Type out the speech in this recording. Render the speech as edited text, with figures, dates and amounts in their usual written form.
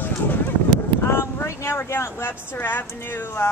Right now we're down at Webster Avenue.